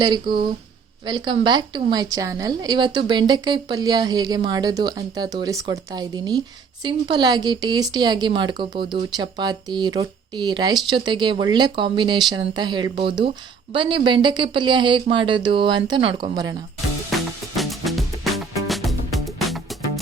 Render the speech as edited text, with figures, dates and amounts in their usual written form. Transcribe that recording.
ಎಲ್ಲರಿಗೂ welcome back to my channel. ಇವತ್ತು ಬೆಂಡೆಕಾಯಿ ಪಲ್ಯ ಹೇಗೆ ಮಾಡೋದು ಅಂತ ತೋರಿಸ್ಕೊಡ್ತಾ ಇದ್ದೀನಿ. ಸಿಂಪಲಾಗಿ ಟೇಸ್ಟಿಯಾಗಿ ಮಾಡ್ಕೋಬೋದು. ಚಪಾತಿ, ರೊಟ್ಟಿ, ರೈಸ್ ಜೊತೆಗೆ ಒಳ್ಳೆ ಕಾಂಬಿನೇಷನ್ ಅಂತ ಹೇಳ್ಬೋದು. ಬನ್ನಿ, ಬೆಂಡೆಕಾಯಿ ಪಲ್ಯ ಹೇಗೆ ಮಾಡೋದು ಅಂತ ನೋಡ್ಕೊಂಬರೋಣ.